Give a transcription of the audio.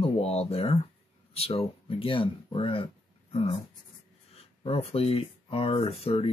The wall there. So again, we're at, I don't know, roughly R30.